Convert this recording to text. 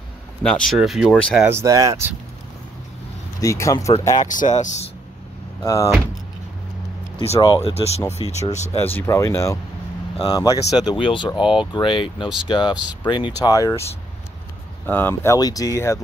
Not sure if yours has that. The Comfort Access. These are all additional features, as you probably know. Like I said, the wheels are all great, no scuffs, brand new tires, LED headlights.